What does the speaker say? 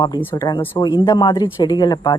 அப்படின்னு சொல்கிறாங்க. ஸோ இந்த மாதிரி செடிகளை பார்த்து.